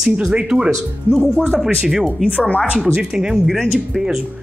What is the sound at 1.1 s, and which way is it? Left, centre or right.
Speech, left.